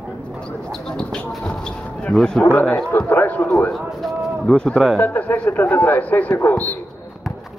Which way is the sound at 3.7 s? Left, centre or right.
Centre.